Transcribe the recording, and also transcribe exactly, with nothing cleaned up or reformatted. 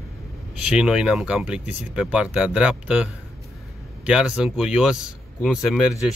Și noi ne-am cam plictisit pe partea dreaptă. Chiar sunt curios cum se merge.